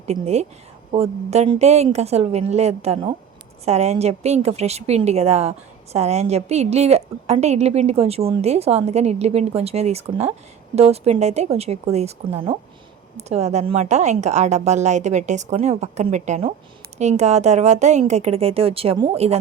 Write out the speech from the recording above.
పెట్టింది. వద్దంటే ఇంక అసలు వినలేదు తను. సరే అని చెప్పి ఇంకా ఫ్రెష్ పిండి కదా సరే అని చెప్పి ఇడ్లీ అంటే ఇడ్లీ పిండి కొంచెం ఉంది. సో అందుకని ఇడ్లీ పిండి కొంచెమే తీసుకున్నా, దోశ పిండి అయితే కొంచెం ఎక్కువ తీసుకున్నాను. సో అదనమాట. ఇంకా ఆ డబ్బాల్లో అయితే పెట్టేసుకొని పక్కన పెట్టాను. ఇంకా ఆ తర్వాత ఇంకా ఇక్కడికైతే వచ్చాము.